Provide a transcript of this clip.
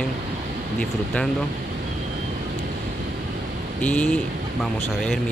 Disfrutando. Y vamos a ver.